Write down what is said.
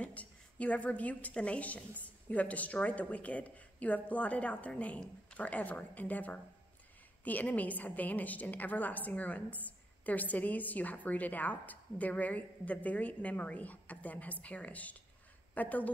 You have rebuked the nations. You have destroyed the wicked. You have blotted out their name forever and ever. The enemies have vanished in everlasting ruins. Their cities you have rooted out. The very memory of them has perished. But the